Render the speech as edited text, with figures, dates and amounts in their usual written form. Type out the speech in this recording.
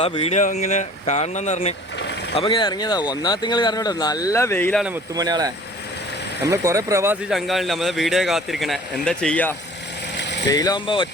ആ വീഡിയോ ഇങ്ങനെ കാണണം എന്ന് പറഞ്ഞ് അപ്പൊ ഇങ്ങനെ ഇറങ്ങിയതാ. ഒന്നാമത്തെ നിങ്ങൾ പറഞ്ഞോട്ടെ, നല്ല വെയിലാണ് മുത്തുമണിയാളെ. നമ്മൾ കുറെ പ്രവാസി ചങ്കാളുണ്ട് നമ്മളെ വീഡിയോ കാത്തിരിക്കണേ. എന്താ ചെയ്യാ, വെയിലാകുമ്പോ.